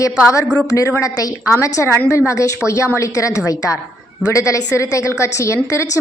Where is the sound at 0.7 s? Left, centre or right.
Left.